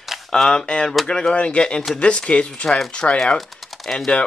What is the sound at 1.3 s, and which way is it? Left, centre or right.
Speech, left.